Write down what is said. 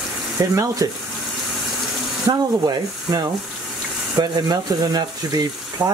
It melted. Not all the way, no, but it melted enough to be